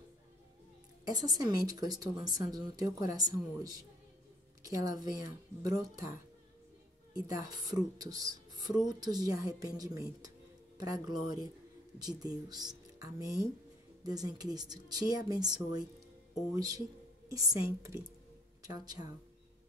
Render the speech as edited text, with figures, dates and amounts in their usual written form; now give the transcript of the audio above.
Essa semente que eu estou lançando no teu coração hoje, que ela venha brotar e dar frutos, frutos de arrependimento, para a glória de Deus. Amém? Deus em Cristo te abençoe hoje e sempre. Tchau, tchau.